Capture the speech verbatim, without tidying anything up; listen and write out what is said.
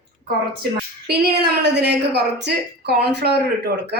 കുറച്ച്. പിന്നെ ഇനി നമ്മൾ ഇതിലേക്ക് കുറച്ച് കോൺഫ്ലവർ ഇട്ട് കൊടുക്കുക.